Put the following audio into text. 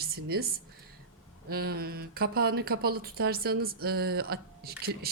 Kapağını kapalı tutarsanız.